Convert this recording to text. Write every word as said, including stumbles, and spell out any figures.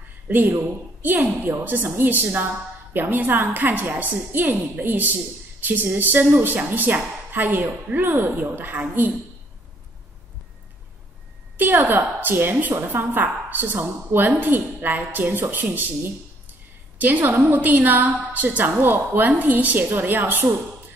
例如，宴游是什么意思呢？表面上看起来是宴饮的意思，其实深入想一想，它也有乐游的含义。第二个检索的方法是从文体来检索讯息。检索的目的呢，是掌握文体写作的要素。